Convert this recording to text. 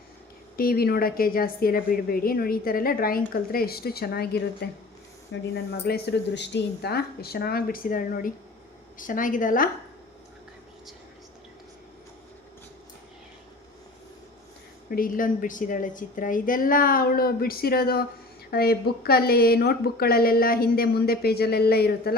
TV ನೋಡೋಕ್ಕೆ ಜಾಸ್ತಿ ಎಲ್ಲ ಬಿಡಬೇಡಿ. ನೋಡಿ, ಈ ಥರ ಎಲ್ಲ ಡ್ರಾಯಿಂಗ್ ಕಲಿತ್ರೆ ಎಷ್ಟು ಚೆನ್ನಾಗಿರುತ್ತೆ. ನೋಡಿ, ನನ್ನ ಮಗಳ ಹೆಸರು ದೃಷ್ಟಿ ಅಂತ. ಎಷ್ಟು ಚೆನ್ನಾಗಿ ಬಿಡಿಸಿದಾಳೆ ನೋಡಿ, ಎಷ್ಟು ಚೆನ್ನಾಗಿದಲ್ಲ. ನೋಡಿ, ಇಲ್ಲೊಂದು ಬಿಡಿಸಿದಾಳೆ ಚಿತ್ರ. ಇದೆಲ್ಲ ಅವಳು ಬಿಡಿಸಿರೋದು ಬುಕ್ಕಲ್ಲಿ, ನೋಟ್ ಬುಕ್ಗಳಲ್ಲೆಲ್ಲ ಹಿಂದೆ ಮುಂದೆ ಪೇಜಲ್ಲೆಲ್ಲ ಇರುತ್ತಲ್ಲ.